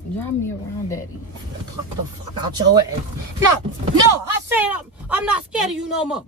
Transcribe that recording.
Drive me around, Daddy. Fuck the fuck out your ass. No, no, I said I'm not scared of you no more.